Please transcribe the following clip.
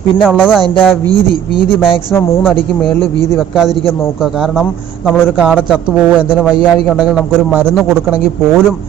പിന്നെ ഉള്ളത് അതിന്റെ വീതി മാക്സിമം 3 അടിക്ക് മേളിൽ വീതി വെക്കാതിരിക്കാൻ നോക്കുക. കാരണം നമ്മളൊരു കാട ചത്തുപോവുക, എന്തെങ്കിലും വയ്യാഴിക ഉണ്ടെങ്കിൽ നമുക്കൊരു മരുന്ന് കൊടുക്കണമെങ്കിൽ പോലും.